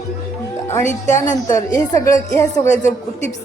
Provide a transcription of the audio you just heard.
आणि त्यानंतर ह्या सगळ्या जर टिप्स.